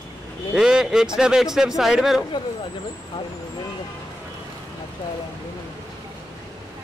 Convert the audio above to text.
ए एक step side में।